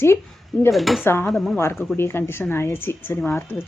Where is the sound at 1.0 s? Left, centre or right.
Left.